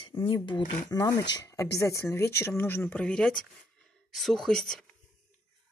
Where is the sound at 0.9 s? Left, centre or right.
Left.